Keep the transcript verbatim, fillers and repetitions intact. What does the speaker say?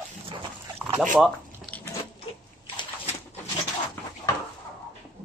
Lang po.